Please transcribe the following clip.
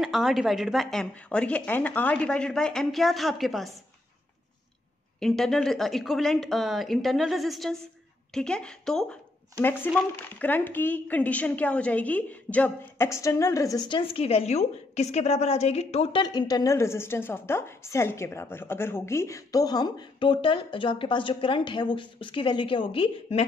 R divided by M। और ये N R divided by M क्या था आपके पास? Internal equivalent internal resistance, ठीक है। तो मैक्सिमम करंट की कंडीशन क्या हो जाएगी? जब एक्सटर्नल रेजिस्टेंस की वैल्यू किसके बराबर आ जाएगी? Total internal resistance of the cell के बराबर अगर होगी तो हम टोटल जो आपके पास जो करंट है वो उसकी वैल्यू क्या होगी?